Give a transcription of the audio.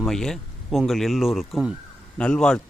அமைய உங்கள் எல்லோருக்கும் நல்வாழ்த்து.